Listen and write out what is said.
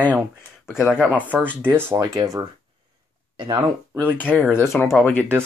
Down because I got my first dislike ever. And I don't really care. This one will probably get disliked.